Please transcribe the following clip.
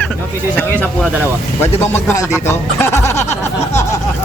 5 piso isa, ngayon 10 na dalawa. Pwede bang magmahal dito?